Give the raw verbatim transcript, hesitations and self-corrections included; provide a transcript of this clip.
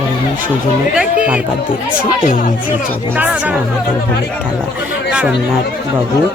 পড়েনি, সেই জন্য বারবার দেখছি। এই যে চলে এসছে আমাদের ভোগের থালা, সোমনাথ বাবু।